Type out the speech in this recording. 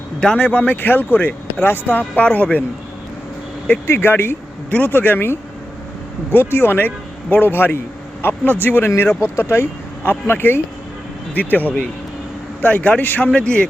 ডানে বামে খেয়াল করে রাস্তা পার হবেন। একটি গাড়ি দ্রুতগামী, গতি অনেক বড় ভারী। আপনার জীবনের নিরাপত্তাটাই আপনাকেই দিতে হবে। তাই গাড়ির সামনে দিয়ে।